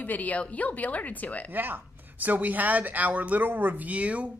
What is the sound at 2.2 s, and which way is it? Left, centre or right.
Speech, right.